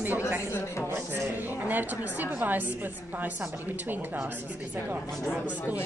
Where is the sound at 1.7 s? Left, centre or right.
Right.